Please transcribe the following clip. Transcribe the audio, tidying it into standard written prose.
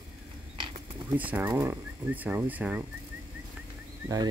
Huýt sáo, huýt sáo, huýt sáo. Đây.